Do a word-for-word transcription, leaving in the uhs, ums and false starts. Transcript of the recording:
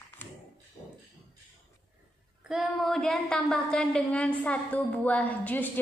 Kemudian tambahkan dengan satu buah jus.